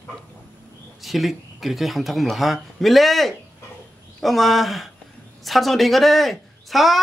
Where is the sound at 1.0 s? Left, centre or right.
Centre.